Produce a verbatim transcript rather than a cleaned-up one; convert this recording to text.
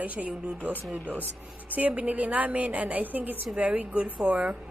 Siya yung noodles, noodles. So, yung binili namin, and I think it's very good for